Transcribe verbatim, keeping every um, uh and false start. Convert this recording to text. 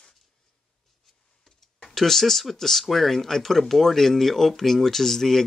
To assist with the squaring, I put a board in the opening, which is the